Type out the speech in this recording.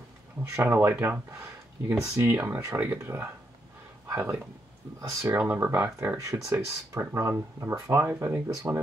I'll shine a light down. You can see, I'm going to try to get to highlight a serial number back there. It should say Sprint Run number 5, I think this one